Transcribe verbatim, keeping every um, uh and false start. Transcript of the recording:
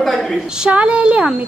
ಶಾಲೆಯಲ್ಲಿ ಹಮ್ಮಿ.